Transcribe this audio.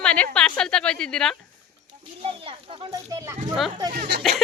ಮನೆಗೆ ಪಾರ್ಸಲ್ ತಗೋಯ್ತಿದ್ದೀರಾ? ಇಲ್ಲ ಇಲ್ಲ, ತಗೊಂಡೋಯ್ತಾ ಇಲ್ಲ.